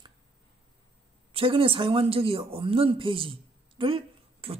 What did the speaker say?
최근에 사용한 적이 없는 페이지를